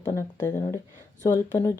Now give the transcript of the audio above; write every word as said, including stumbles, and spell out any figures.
Open ಆಗ್ತಾಯಿದೆ ನೋಡಿ. ಸ್ವಲ್ಪನೂ.